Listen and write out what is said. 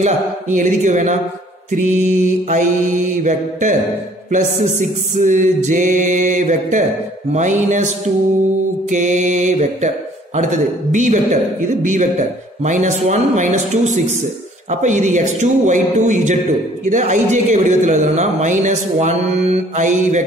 நீ எழுதிக்க வேணாம். 3i vector plus 6j vector minus 2k vector. அடுத்தது b vector, இது b vector -1 -2 6. அப்ப இது x2 y2 z2. இதை ijk வடிவத்தில் எழுதணும்னா -1 i.